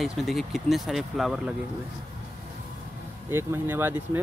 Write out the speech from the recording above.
इसमें देखिए कितने सारे फ्लावर लगे हुए हैं। एक महीने बाद इसमें।